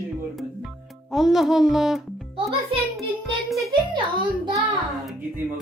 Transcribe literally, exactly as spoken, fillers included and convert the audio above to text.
Şey görmedim. Allah Allah. Baba sen dinlenmedin ya ondan. Ha, gideyim o.